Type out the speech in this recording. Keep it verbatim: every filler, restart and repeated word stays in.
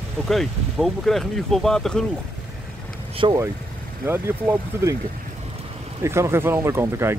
Oké, die bomen krijgen in ieder geval water genoeg. Zo hé. Ja, die hebben voorlopig te drinken. Ik ga nog even aan de andere kant kijken.